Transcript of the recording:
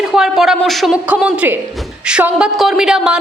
হওয়ার পরামর্শ মুখ্যমন্ত্রীর। সংবাদকর্মীরা।